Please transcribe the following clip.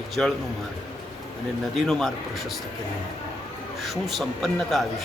જળનો માર્ગ અને નદીનો માર્ગ પ્રશસ્ત કરીને શું સંપન્નતા આવી.